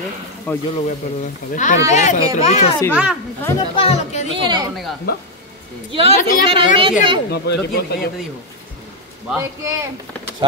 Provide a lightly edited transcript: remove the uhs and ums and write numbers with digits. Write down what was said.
Oh, yo lo voy a perdonar esta vez, pero por eso de otro bicho así. Entonces no pasa lo que digo. Yo sinceramente. No, pues lo tiene, ella te dijo. ¿De qué?